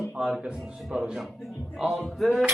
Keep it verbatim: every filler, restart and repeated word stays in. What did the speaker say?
Harikasın, süper hocam. Altı.